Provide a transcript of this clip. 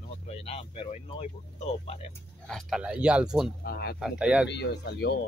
Nosotros llenaban, pero ahí no, todo parejo. Hasta allá al fondo. Ajá, hasta allá. El río salió.